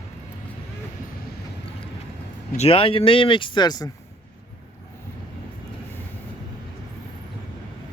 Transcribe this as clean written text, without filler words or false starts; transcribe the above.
Cihangir, ne yemek istersin?